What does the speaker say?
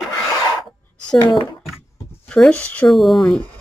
So, first Trelawney.